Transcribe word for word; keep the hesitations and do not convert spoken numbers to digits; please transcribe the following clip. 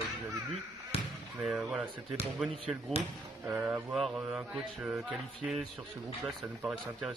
Vis-à-vis de lui. Mais euh, voilà, c'était pour bonifier le groupe, euh, avoir euh, un coach euh, qualifié sur ce groupe-là, ça nous paraissait intéressant.